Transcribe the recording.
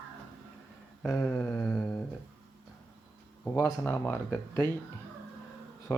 உபாசனா மார்க்கத்தை.